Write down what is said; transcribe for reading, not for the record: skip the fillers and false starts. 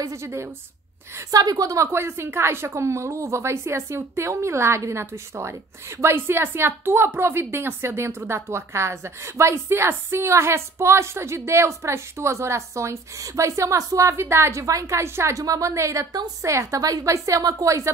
De Deus. Sabe quando uma coisa se encaixa como uma luva? Vai ser assim o teu milagre na tua história. Vai ser assim a tua providência dentro da tua casa. Vai ser assim a resposta de Deus para as tuas orações. Vai ser uma suavidade, vai encaixar de uma maneira tão certa, vai ser uma coisa